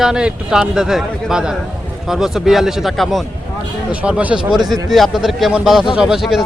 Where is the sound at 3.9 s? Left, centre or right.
Centre.